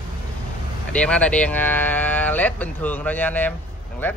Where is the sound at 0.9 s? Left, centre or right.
Centre.